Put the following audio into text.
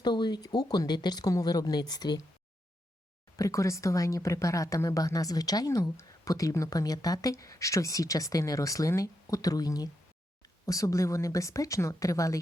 Використовують у кондитерському виробництві. При користуванні препаратами багна звичайного потрібно пам'ятати, що всі частини рослини отруйні. Особливо небезпечно тривалий